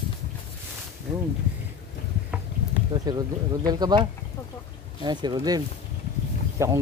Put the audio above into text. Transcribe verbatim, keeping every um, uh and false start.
Yun. Ito si Rodel, Rodel ka ba? Opo. Ayan si Rodel. Siya kong